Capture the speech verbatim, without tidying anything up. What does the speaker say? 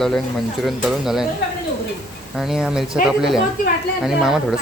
लावले, मंचुरियन तळून झालं आणि ह्या मिरच्या कापलेल्या आणि मामा थोडं.